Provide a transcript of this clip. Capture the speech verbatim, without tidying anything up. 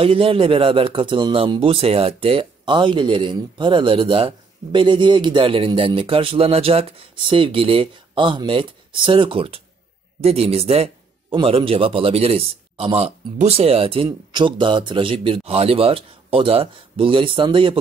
Ailelerle beraber katılınan bu seyahatte ailelerin paraları da belediye giderlerinden mi karşılanacak sevgili Ahmet Sarıkurt dediğimizde umarım cevap alabiliriz. Ama bu seyahatin çok daha trajik bir hali var. O da Bulgaristan'da yapılan